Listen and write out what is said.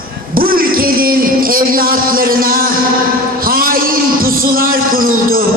Bu ülkenin evlatlarına hain pusular kuruldu.